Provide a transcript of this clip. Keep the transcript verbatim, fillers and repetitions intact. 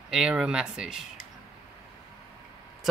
Error message.